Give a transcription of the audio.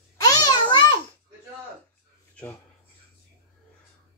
Hey, I win! Good job. Good job.